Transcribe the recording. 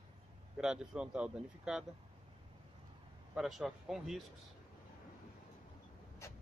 Grade frontal danificada. Para-choque com riscos.